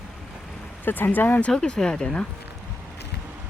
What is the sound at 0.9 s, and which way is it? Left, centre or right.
Speech, left.